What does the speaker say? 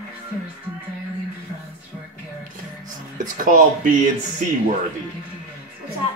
Sourced entirely in France for a character. It's called being seaworthy. What's that?